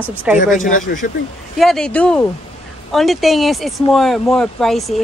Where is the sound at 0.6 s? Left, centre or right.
Left.